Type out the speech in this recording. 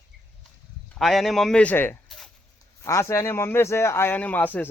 આ એની મમ્મી છે, આ છે એની મમ્મી છે, આ એની માસી છે.